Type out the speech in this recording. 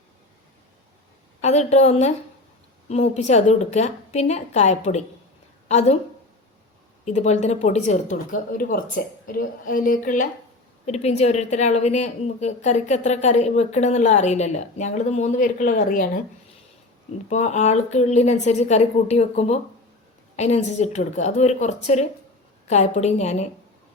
അതിട്ട് ഒന്ന് മൂപ്പിച്ച് അത് കൊടുക്കുക. പിന്നെ കായപ്പൊടി അതും ഇതുപോലെ തന്നെ പൊടി ചേർത്ത് കൊടുക്കുക. ഒരു കുറച്ച് ഒരു അതിലേക്കുള്ള ഒരു പിഞ്ച്, ഓരോരുത്തരുടെ അളവിന് നമുക്ക് കറിക്ക് എത്ര കറി വെക്കണമെന്നുള്ള അറിയില്ലല്ലോ. ഞങ്ങളിത് 3 പേർക്കുള്ള കറിയാണ്. ഇപ്പോൾ ആൾക്ക് ഉള്ളിനനുസരിച്ച് കറി കൂട്ടി വെക്കുമ്പോൾ അതിനനുസരിച്ച് ഇട്ട് കൊടുക്കുക. അതും ഒരു കുറച്ചൊരു കായപ്പൊടി ഞാൻ.